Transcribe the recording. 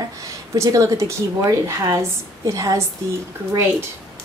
If we take a look at the keyboard, it has the great